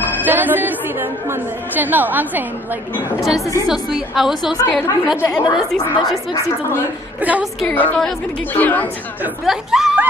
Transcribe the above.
Genesis, see them Monday. No, I'm saying, like, Genesis is so sweet. I was so scared of being at the end of the season that she switched seats with me because I was scared. I felt like I was gonna get killed. Be like, no!